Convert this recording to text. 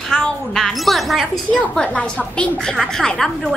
เท่านั้น เปิด Line Official เปิด Line Shopping ค้าขายร่ำรวย